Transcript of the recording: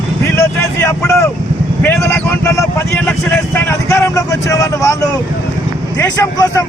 వీళ్ళు వచ్చేసి అప్పుడు పేదల అకౌంట్లలో 15 లక్షలు వేస్తానని అధికారంలోకి వచ్చిన వాళ్ళు దేశం కోసం.